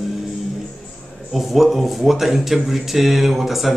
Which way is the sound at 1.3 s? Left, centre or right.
Centre.